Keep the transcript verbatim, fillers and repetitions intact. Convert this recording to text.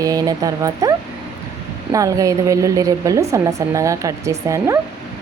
అయిన తర్వాత నాలుగైదు వెల్లుల్లి రెబ్బలు సన్న సన్నగా కట్ చేశాను.